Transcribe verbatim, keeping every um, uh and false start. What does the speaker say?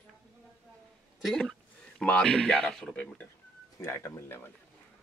ठीक है, मात्र ग्यारह सौ रुपये मीटर ये आइटम मिलने वाली।